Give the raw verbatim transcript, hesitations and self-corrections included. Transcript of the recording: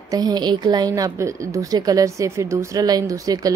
हैं एक लाइन आप दूसरे कलर से, फिर दूसरा लाइन दूसरे कलर।